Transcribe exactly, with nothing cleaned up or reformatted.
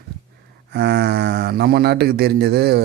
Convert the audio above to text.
நம்ம நாட்டுக்கு தெரிஞ்சது.